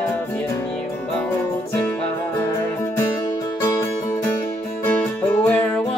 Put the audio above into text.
Of your new motor car. Where